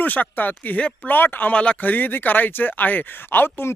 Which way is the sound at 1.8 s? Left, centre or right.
Left.